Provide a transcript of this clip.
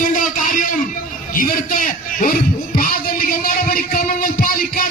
കാര്യം ഇവിടുത്തെ ഒരു പ്രാഥമിക നടപടിക്രമങ്ങൾ പാലിക്കാൻ.